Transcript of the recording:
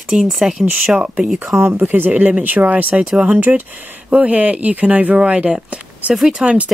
15-second shot, but you can't because it limits your ISO to 100. Well, here you can override it. So if we times